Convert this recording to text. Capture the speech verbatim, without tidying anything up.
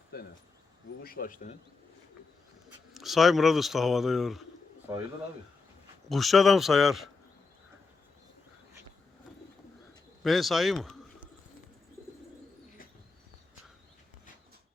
Tane. Bu kuş kaç tane? Say Murat Usta havada yor. Sayılır abi. Kuşçu adam sayar. Ben sayayım mı?